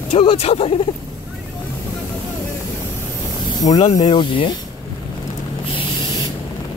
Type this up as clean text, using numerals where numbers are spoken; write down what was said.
저거 잡아야 돼. 몰랐네, 여기.